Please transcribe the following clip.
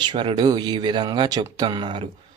ఈశ్వరుడు ఈ విధంగా చెప్తున్నారు.